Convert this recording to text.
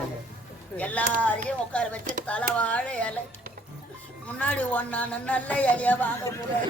எல்லாரையும் உட்கார வச்சு தலை வாழை இலை முன்னாடி ஒன்னான நல்ல இலையா வாங்க கூடாது.